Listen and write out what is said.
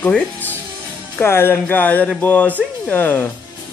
Hits. Kayang-kaya ni Bossing. Ah.